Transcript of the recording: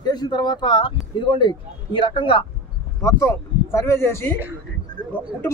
చేసిన తర్వాత ఇదిగోండి ఈ రకంగా మొత్తం సర్వే చేసి కుటుంబ.